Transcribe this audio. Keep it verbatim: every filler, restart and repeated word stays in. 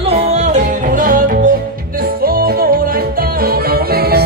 Y Durango, de Sonora y Tamaulipas.